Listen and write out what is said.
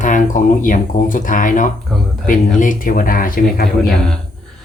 ทางของลุงเอี่ยมโค้งสุดท้ายเนาะ โค้งสุดท้าย เป็นเลขเทวดาใช่ไหมครับลุงเอี่ยม